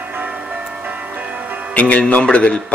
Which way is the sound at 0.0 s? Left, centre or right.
Right.